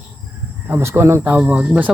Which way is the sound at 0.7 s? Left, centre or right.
Right.